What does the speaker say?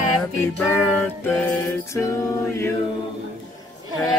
Happy birthday to you.